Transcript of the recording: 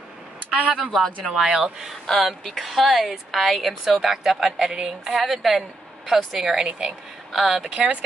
I haven't vlogged in a while because I am so backed up on editing. I haven't been posting or anything. But Cameron's